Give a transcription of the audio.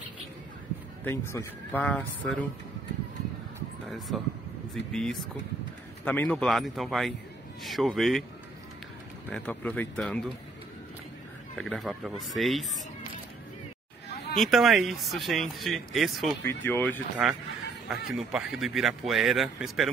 Tem som de pássaro. Olha só, os hibiscos. Tá meio nublado, então vai chover, né? Tô aproveitando pra gravar pra vocês. Então é isso, gente. Esse foi o vídeo de hoje, tá? Aqui no Parque do Ibirapuera. Eu espero